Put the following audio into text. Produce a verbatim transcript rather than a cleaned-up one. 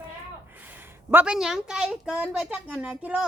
บ่เป็นหยังไกลเกินไปจักอันน่ะกิโล